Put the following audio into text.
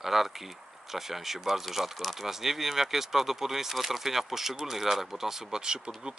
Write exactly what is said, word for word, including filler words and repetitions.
Rarki trafiają się bardzo rzadko. Natomiast nie wiem, jakie jest prawdopodobieństwo trafienia w poszczególnych rarach, bo tam są chyba trzy podgrupy.